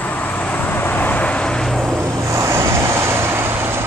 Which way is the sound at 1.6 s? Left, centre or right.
Centre.